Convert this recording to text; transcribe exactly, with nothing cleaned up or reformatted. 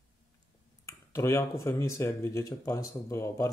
Trojaków emisja, jak widzicie Państwo, była bardzo.